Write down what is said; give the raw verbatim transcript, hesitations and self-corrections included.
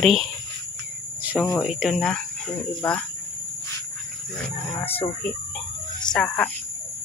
So, ito na yung iba. Yung mga suhi. Saha.